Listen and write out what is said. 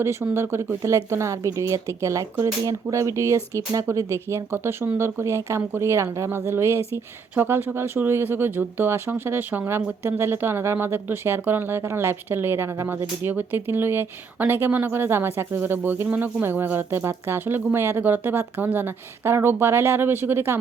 সুন্দর করে কইতে লাগতো না। আর ভিডিও ইয়ার থেকে লাইক করে দিয়েন, পুরা ভিডিও ইয়া স্কিপ না করে দেখিয়েন কত সুন্দর করে আমি কাম করি রান্নার মাঝে লই আইছি। সকাল সকাল শুরু হয়ে গেছে যুদ্ধ আর সংসারের সংগ্রাম করতাম যাইলে তো আনারার মাঝে একটু শেয়ার করার লাগে, কারণ লাইফস্টাইল লইয়া রান্নার মাঝে ভিডিও প্রত্যেক দিন লই আই. অনেকে মনে করে জামাই চাকরি করে বইকিন মনে ঘুমাই ঘুমাই ঘরতে ভাত খা, আসলে ঘুমাই আর ঘরতে ভাত খাওয়ান জানা, কারণ রোববার আইলে আরো বেশি করে কাম।